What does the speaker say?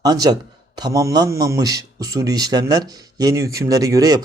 Ancak tamamlanmamış usulü işlemler yeni hükümlere göre yapılır.